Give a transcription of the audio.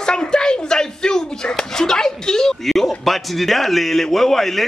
Sometimes I feel, should I kill? Yo, but lilya alele, we waile.